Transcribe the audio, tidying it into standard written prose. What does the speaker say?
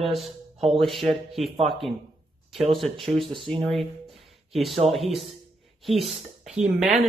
Holy shit, he fucking kills it, chews the scenery. He managed.